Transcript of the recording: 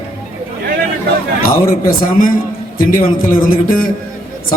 அவர் பேசாமல் திண்டிவனத்தில் இருந்துக்கிட்டு.